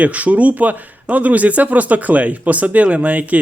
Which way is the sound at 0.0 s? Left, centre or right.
Right.